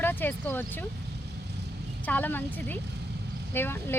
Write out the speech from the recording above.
కూడా చేసుకోవచ్చు, చాలా మంచిది.